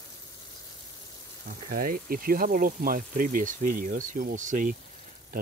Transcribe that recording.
Okay, if you have a look at my previous videos, you will see that